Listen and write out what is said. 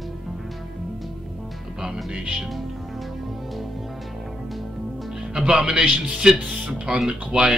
Abomination. Abomination sits upon the quiet.